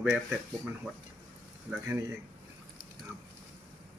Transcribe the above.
เวฟเสร็จปุ๊บมันหด เหลือแค่นี้เอง นะครับ